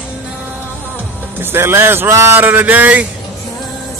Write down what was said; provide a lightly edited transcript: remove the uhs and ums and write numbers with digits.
It's that last ride of the day.